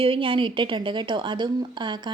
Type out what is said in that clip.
ഞാൻ ഇട്ടിട്ടുണ്ട് കേട്ടോ. അതും.